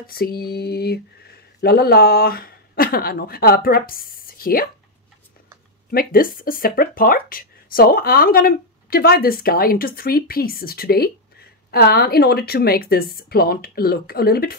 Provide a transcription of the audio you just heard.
Let's see. La la la. I don't know. Perhaps here. Make this a separate part. So I'm gonna divide this guy into three pieces today in order to make this plant look a little bit.